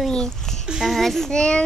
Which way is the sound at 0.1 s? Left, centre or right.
Centre.